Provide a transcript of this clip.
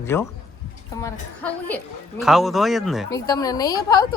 જો. તમારે ખાવું છે? ખાવું તો હોય જ ને. મેં તમને નહીં ભાવતું.